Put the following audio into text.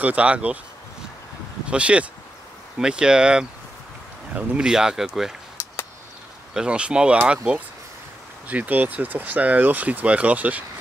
Grote hakels. Dat is wel shit. Een beetje, ja, hoe noem je die haak ook weer? Best wel een smalle haakbocht. Je ziet tot het toch snel losschiet bij grassers.